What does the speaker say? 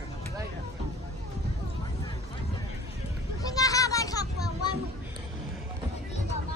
You cannot have my cup for 1 week.